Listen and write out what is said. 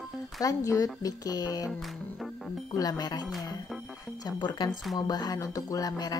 Lanjut bikin gula merahnya. Campurkan semua bahan untuk gula merah.